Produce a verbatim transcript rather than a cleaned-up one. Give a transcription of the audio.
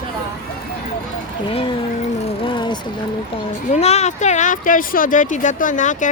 Yan, mga guys. Ang dami pa. Luna, after, after, so dirty that one, ha?